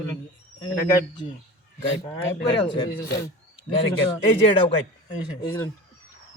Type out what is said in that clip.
এটা গায়েব। গায়েব। গায়েব করে আনছে। ডাইরেক্ট গায়েব। এই যে এটাও গায়েব। এই যে। এই যে।